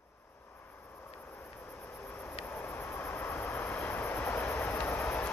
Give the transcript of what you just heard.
(no speech)